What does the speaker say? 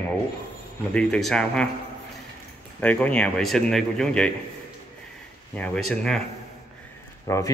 Ngủ mình đi từ sau ha. Đây có nhà vệ sinh đây cô chú anh chị, nhà vệ sinh ha. Rồi phía.